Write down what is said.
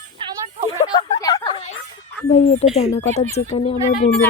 আমার থোবড়াটাও একটু দেখা ভাই। ভাই, এটা জানা কথা, যেখানে আমার বন্ধুরা।